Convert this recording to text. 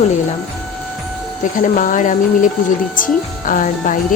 চলে এলাম। তো এখানে মা আর আমি মিলে পুজো দিচ্ছি, আর বাইরে।